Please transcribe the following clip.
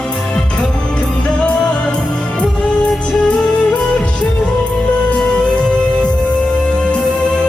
คำคำนั้นว่าเธอรักฉันไหม